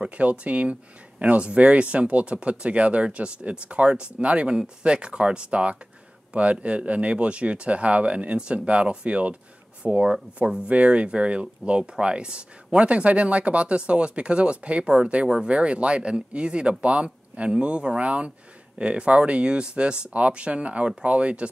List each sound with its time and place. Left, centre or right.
0.0 s speech: right